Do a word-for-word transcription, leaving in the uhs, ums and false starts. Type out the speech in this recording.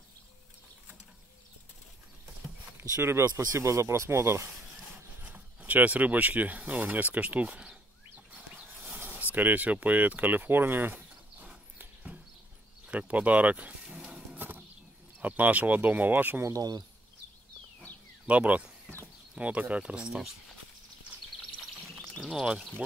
Все, ребят, спасибо за просмотр. Часть рыбочки, ну, несколько штук, скорее всего, поедет в Калифорнию. Как подарок от нашего дома вашему дому. Да, брат? Вот такая красота. Ну, а